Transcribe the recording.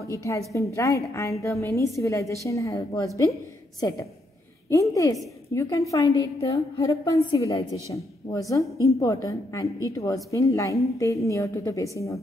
It has been dried and the many civilization was been set up. In this, you can find it the Harappan civilization was important and it was been lying near to the basin of